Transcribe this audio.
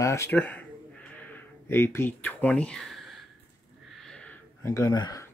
Master AP20. I'm gonna